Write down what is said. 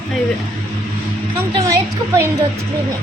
ఇది. కొంచెం ఎత్తుకుపోయింది వచ్చింది.